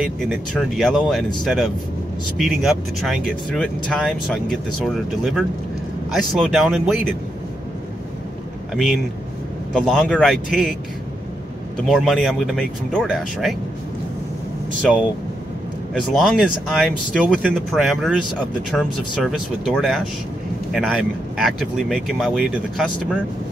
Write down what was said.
And it turned yellow, and instead of speeding up to try and get through it in time so I can get this order delivered, I slowed down and waited. I mean, the longer I take, the more money I'm going to make from DoorDash, right? So as long as I'm still within the parameters of the terms of service with DoorDash and I'm actively making my way to the customer,